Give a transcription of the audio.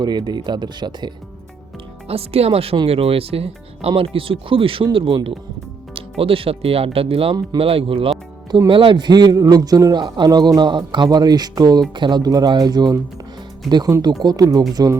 করিয়ে দিই তাদের সাথে। আজকে আমার সঙ্গে রয়েছে আমার কিছু খুবই সুন্দর বন্ধু, ওদের সাথে আড্ডা দিলাম, মেলায় ঘুরলাম। তো মেলায় ভিড়, লোকজনের আনাগোনা, খাবারের স্টল, খেলাধুলার আয়োজন। দেখুন তো কত লোকজন।